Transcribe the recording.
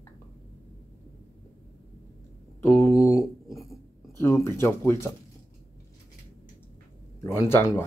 都比较规整，软张软。